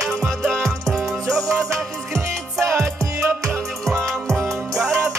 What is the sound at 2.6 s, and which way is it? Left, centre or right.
Music, right.